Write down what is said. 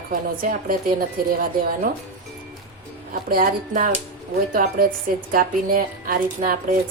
નાખવાનો છે, આપણે તે નથી રહેવા દેવાનો. આપણે આ રીતના હોય તો આપણે સેજ કાપીને આ રીતના આપણે.